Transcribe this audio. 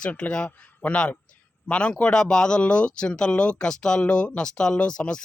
ఉన్నారు. మనం కూడా బాధల్లో, చింతల్లో, కష్టాల్లో, నష్టాల్లో, సమస్యలు.